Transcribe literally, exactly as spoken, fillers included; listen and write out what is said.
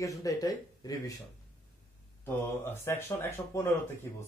এটাই রিভিশন। তো সেকশন একশো পনেরোতে কি বলছে?